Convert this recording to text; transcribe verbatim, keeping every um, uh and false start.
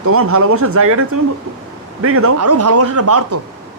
তোমার ভালোবাসার জায়গাটা তুমি রেখে দাও, আরও ভালোবাসাটা বাড়তো।